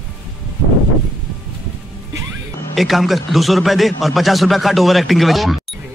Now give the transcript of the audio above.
एक काम कर, 200 रुपए दे और 50 रुपए काट ओवर एक्टिंग के वजह।